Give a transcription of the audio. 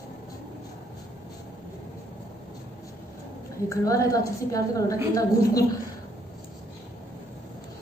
ये घर वाला है तो अच्छे से प्यार से करो ना, कितना घुट घुट।